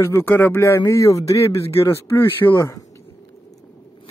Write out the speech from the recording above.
Между кораблями ее вдребезги расплющило.